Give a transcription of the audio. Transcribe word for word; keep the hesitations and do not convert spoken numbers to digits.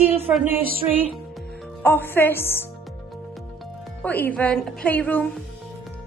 For a nursery, office, or even a playroom.